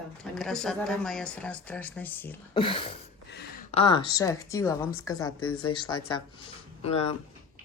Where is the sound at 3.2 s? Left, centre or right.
Left.